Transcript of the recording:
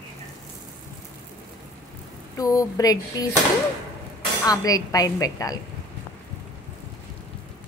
2 bread పీసులు omelette పైన పెట్టాలి.